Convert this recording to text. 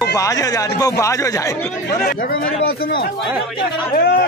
बाज हो जाए, वो बाज हो जाए। देखो मेरी बात सुनो।